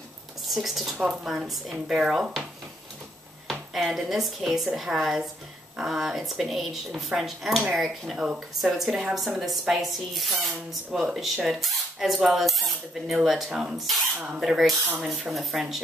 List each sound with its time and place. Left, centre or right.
0.4 s a woman's voice: centre
3.4 s speech: centre
14.1 s speech: centre
14.4 s speech: centre